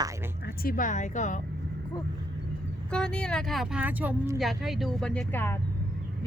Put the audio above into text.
ายไหม อธิบายก็นี่แหละค่ะ พาชมอยากให้ดูบรรยากาศ